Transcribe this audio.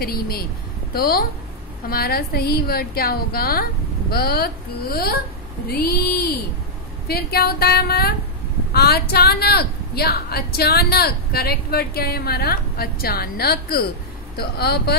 बकरी में। तो हमारा सही वर्ड क्या होगा? बकरी। फिर क्या होता है हमारा? अचानक या अचानक। करेक्ट वर्ड क्या है हमारा? अचानक। तो अ पर।